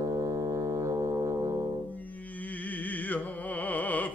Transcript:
We have